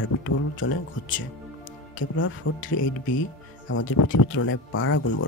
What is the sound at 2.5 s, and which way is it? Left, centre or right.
Speech, left.